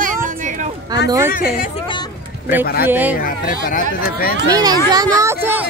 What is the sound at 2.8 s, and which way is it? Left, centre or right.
Speech, centre.